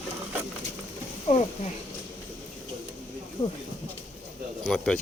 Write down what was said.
Опа. На 5.